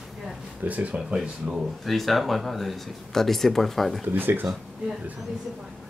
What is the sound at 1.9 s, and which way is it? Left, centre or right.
Speech, centre.